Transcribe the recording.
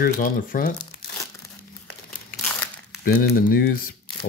Here's on the front. Been in the news a